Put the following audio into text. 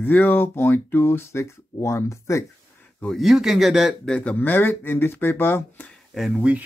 0.2616. So you can get that. There's a merit in this paper, and we